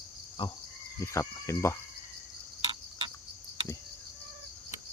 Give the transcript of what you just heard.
เอานี่ครับ เห็นบ่ นี่